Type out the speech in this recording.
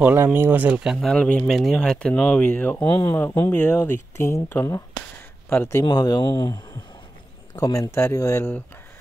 Hola amigos del canal, bienvenidos a este nuevo video, un video distinto, ¿no? Partimos de un comentario del